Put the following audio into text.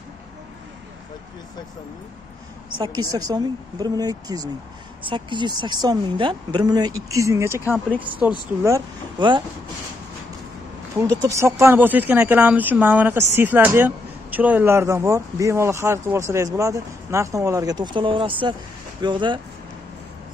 880 ming. 880 ming, 1 million 200 ming. 880 mingdan 1 million 200 minggacha komplekt stol, stullar va pulni qilib soqqani bosayotgan akalarimiz uchun mana bunaqa seyflarni ham chiroylilardan bor. Bemalol xarid qilib olsangiz bo'ladi. Narx-navolarga to'xtalaverasizlar. Bu yoqda.